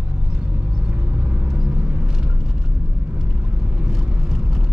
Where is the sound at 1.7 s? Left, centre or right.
Right.